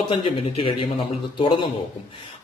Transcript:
35 minute കഴിയുമ്പോൾ നമ്മളിത് തുറന്നു നോക്കും.